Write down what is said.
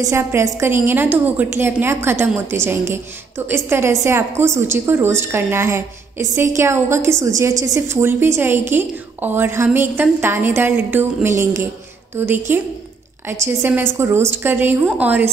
जैसे आप प्रेस करेंगे ना तो वो गुठले अपने आप ख़त्म होते जाएंगे। तो इस तरह से आपको सूजी को रोस्ट करना है। इससे क्या होगा कि सूजी अच्छे से फूल भी जाएगी और हमें एकदम दानेदार लड्डू मिलेंगे। तो देखिए अच्छे से मैं इसको रोस्ट कर रही हूँ और।